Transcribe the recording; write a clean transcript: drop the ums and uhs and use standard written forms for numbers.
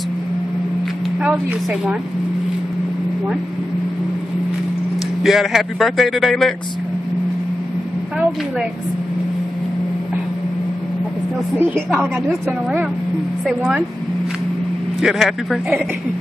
How old do you say one? One. You had a happy birthday today, Lex? How old are you, Lex? I can still see it. All I gotta do is turn around. Say one. You had a happy birthday?